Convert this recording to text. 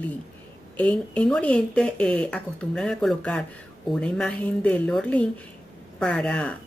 En Oriente acostumbran a colocar una imagen del Lord Ling para